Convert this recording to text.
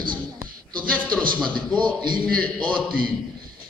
Το δεύτερο σημαντικό είναι ότι